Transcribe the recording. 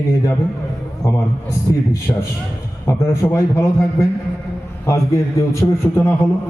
নিয়ে যাবে, আমার স্থির বিশ্বাস। আপনারা সবাই ভালো থাকবেন। আজকের যে উৎসবের সূচনা হলো।